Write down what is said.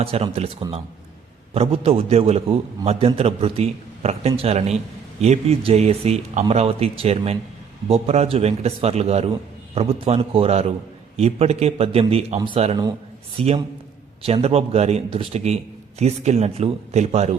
సమాచారం తెలుసుకుందాం. ప్రభుత్వ ఉద్యోగులకు మధ్యంతర భృతి ప్రకటించాలని AP JAC Amaravati chairman Bopparaju Venkateswarlu గారు ప్రభుత్వాన్ని కోరారు. ఇప్పటికే 18 అంశాలను సీఎం చంద్రబాబు గారి దృష్టికి తీసుకెళ్లినట్లు తెలిపారు.